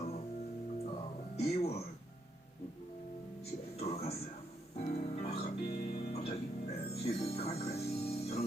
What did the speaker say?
2월 돌아갔어요. 아, 갑자기? 네, she car crash.